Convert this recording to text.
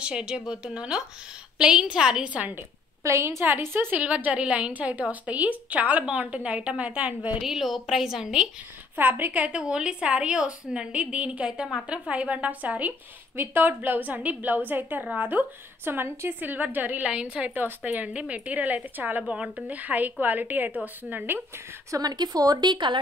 Share చేయబోతున్నాను. Plain saris అండి. Plain saris silver zari lines అయితే వస్తాయి. చాలా బాగుంటుంది ఐటమ్ అయితే and very low price అండి. ఫ్యాబ్రిక్ అయితే ఓన్లీ శారీయే వస్తుందండి. దీనికైతే మాత్రం 5.5 శారీ వితౌట్ బ్లౌజ్ అండి. బ్లౌజ్ అయితే రాదు. సో మంచి సిల్వర్ జరీ లైన్స్ అయితే వస్తాయండి. మెటీరియల్ అయితే చాలా బాగుంటుంది. హై క్వాలిటీ అయితే వస్తుందండి. సో మనకి 4D colour.